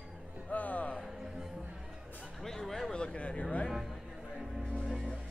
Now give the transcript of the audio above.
Went your way we're looking at here, right?